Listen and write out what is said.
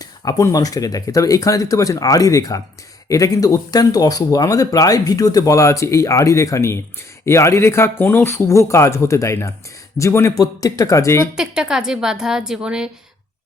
আপন মানুষটাকে দেখে। তবে এখানে দেখতে পাচ্ছেন আড়ি রেখা, এটা কিন্তু অত্যন্ত অশুভ। আমাদের প্রায় ভিডিওতে বলা আছে এই আড়ি রেখা নিয়ে। এই আড়ি রেখা কোনো শুভ কাজ হতে দেয় না জীবনে, প্রত্যেকটা কাজে বাধা জীবনে।